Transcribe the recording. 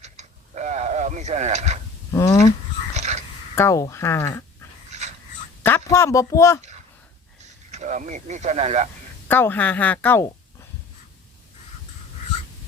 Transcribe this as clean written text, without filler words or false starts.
เออเออมีเท่านั้นล่ะ 95กลับพร้อมบ่ปัว เออมีเท่านั้นล่ะ 9559